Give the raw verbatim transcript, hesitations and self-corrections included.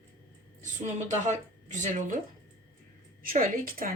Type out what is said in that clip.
Sunumu daha güzel olur. Şöyle iki tane.